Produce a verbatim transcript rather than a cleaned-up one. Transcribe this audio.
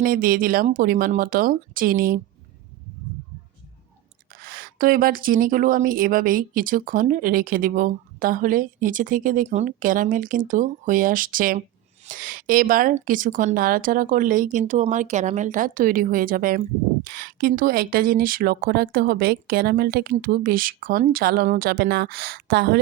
দিয়ে দিলাম পরিমাণ মতো চিনি। তো এবার চিনিগুলো আমি এভাবেই কিছুক্ষণ রেখে দিব, তাহলে নিচে থেকে দেখুন ক্যারামেল কিন্তু হয়ে আসছে। এবার কিছুক্ষণ নাড়াচাড়া করলেই কিন্তু আমার ক্যারামেলটা তৈরি হয়ে যাবে। কিন্তু একটা জিনিস লক্ষ্য রাখতে হবে, ক্যারামেলটা কিন্তু বেশিক্ষণ জ্বালানো যাবে না, তাহলে।